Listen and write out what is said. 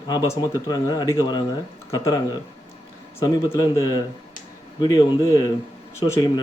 ஆபாசமாக திட்டுறாங்க, அடிக்க வராங்க, கத்துறாங்க. சமீபத்தில் இந்த வீடியோ வந்து சோஷியல் மீடியா.